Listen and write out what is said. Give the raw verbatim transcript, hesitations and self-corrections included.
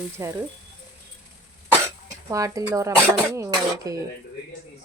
వాటిల్లో రమ్మని వాళ్ళకి.